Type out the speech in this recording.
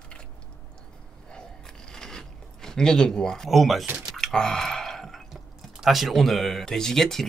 이게 더 좋아. 어우, 맛있어. 아, 사실 오늘 돼지게티를.